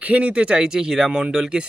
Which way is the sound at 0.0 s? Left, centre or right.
Right.